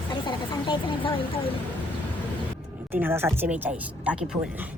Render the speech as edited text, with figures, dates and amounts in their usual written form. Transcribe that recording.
Sorry sir, आता सांगता यायचं नाही, जाऊ येईल होईल. 3742, टाकी फुल.